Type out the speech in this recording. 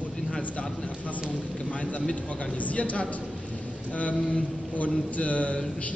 Und Inhaltsdatenerfassung gemeinsam mitorganisiert hat. Und